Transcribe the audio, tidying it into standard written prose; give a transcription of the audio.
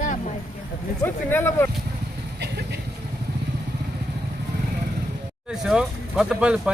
Kothapalli.